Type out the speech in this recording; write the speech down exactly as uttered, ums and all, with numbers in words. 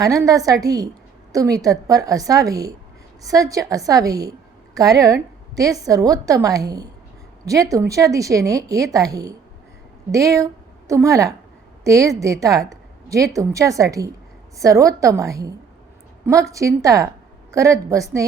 आनंदासाठी तुम्ही तत्पर असावे, सज्ज असावे, कारण ते सर्वोत्तम आहे जे तुमच्या दिशेने येत आहे. देव तुम्हाला तेच देतात जे तुमच्यासाठी सर्वोत्तम आहे. मग चिंता करत बसणे.